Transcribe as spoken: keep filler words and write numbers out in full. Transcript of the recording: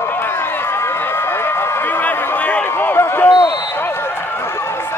Be ready, Back up!